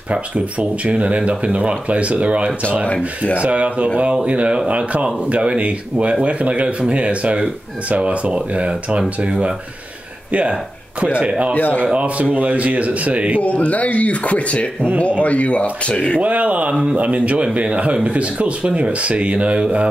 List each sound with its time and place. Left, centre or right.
0.1 s speech: right
11.1 s speech: right
11.5 s speech: left
11.8 s speech: right
13.4 s speech: left
16.2 s speech: right